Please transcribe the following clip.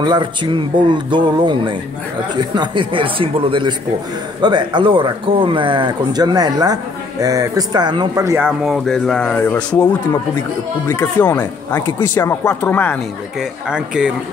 L'Arcimboldolone, no, è il simbolo dell'Expo. Vabbè, allora con Giannella quest'anno parliamo della sua ultima pubblicazione. Anche qui siamo a quattro mani, perché anche